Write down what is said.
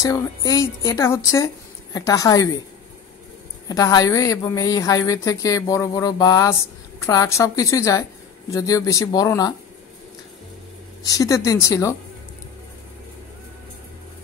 এটা হচ্ছে একটা হাইওয়ে, এটা হাইওয়ে এবং এই হাইওয়ে থেকে বড় বড় বাস, ট্রাক সবকিছুই যায়, যদিও বেশি বড় না। শীতের দিন ছিল।